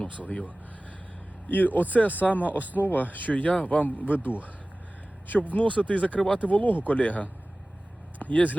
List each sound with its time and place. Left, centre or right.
0.2 s speech: left
1.5 s speech: left
5.3 s speech: left
6.5 s speech: left